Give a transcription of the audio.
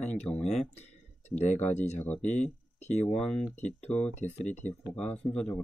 하나인 경우에 지금 네 가지 작업이 T1, T2, T3, T4가 순서적으로.